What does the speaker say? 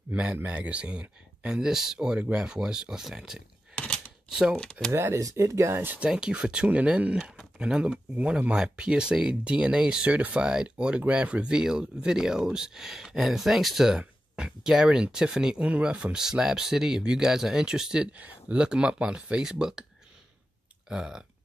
Mad Magazine. And this autograph was authentic. So that is it, guys. Thank you for tuning in. Another one of my PSA DNA certified autograph reveal videos. And thanks to Garrett and Tiffany Unruh from Slab City. If you guys are interested, look them up on Facebook.